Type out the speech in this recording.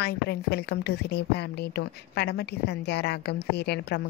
Hi friends, welcome to cine family 2. Padamati Sandhyaragam serial ప్రముఖ.